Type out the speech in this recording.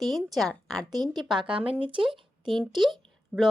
3, 4, আর 3টি পাকা আমের নিচে 3টি।